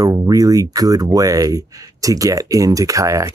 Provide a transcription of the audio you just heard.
A really good way to get into kayaking.